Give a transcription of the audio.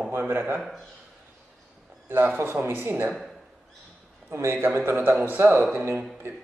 Como pueden ver acá, la fosfomicina, un medicamento no tan usado, tiene un